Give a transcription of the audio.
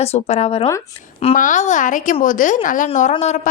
சூப்பராக வரும். மாவு அரைக்கும் போது நல்லா நொர நொரப்பாக.